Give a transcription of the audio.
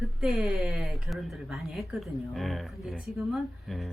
그때 결혼들을 많이 했거든요. 근데 예, 예. 지금은 예.